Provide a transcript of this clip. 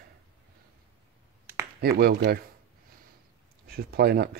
It will go. It's just playing up.